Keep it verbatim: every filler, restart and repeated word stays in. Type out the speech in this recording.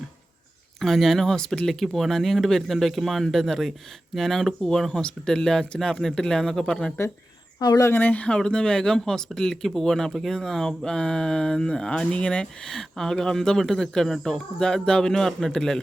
ആ ഞാൻ ഹോസ്പിറ്റലിലേക്ക് പോകണം, അനി അങ്ങോട്ട് വരുന്നുണ്ടോ ചോദിക്കുമ്പോൾ ഉണ്ടെന്നറിയും. ഞാൻ അങ്ങോട്ട് പോവാണ് ഹോസ്പിറ്റലിൽ, അച്ഛൻ അറിഞ്ഞിട്ടില്ല എന്നൊക്കെ പറഞ്ഞിട്ട് അവളങ്ങനെ അവിടുന്ന് വേഗം ഹോസ്പിറ്റലിലേക്ക് പോവുകയാണ്. അപ്പോഴേക്കും അനി ഇങ്ങനെ ആകെ അന്തം വിട്ട് നിൽക്കുകയാണ് കേട്ടോ. ഇതാ ഇതവനും അറിഞ്ഞിട്ടില്ലല്ലോ.